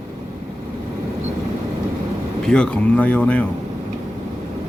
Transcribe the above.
비가 겁나게 오네요.